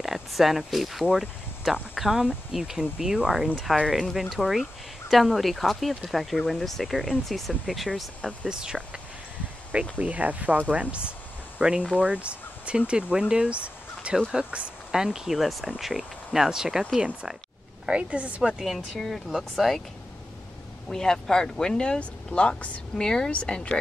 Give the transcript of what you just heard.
At santafeford.com, you can view our entire inventory, download a copy of the factory window sticker, and see some pictures of this truck. Right, we have fog lamps, running boards, tinted windows, tow hooks, and keyless entry. Now let's check out the inside. All right, this is what the interior looks like. We have powered windows, locks, mirrors, and driver.